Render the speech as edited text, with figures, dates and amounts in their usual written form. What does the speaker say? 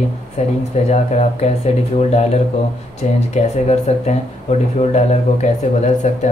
Settings पे जाकर आप कैसे डिफ़ॉल्ट डायलर को चेंज कैसे कर सकते हैं और डिफ़ॉल्ट डायलर को कैसे बदल सकते हैं।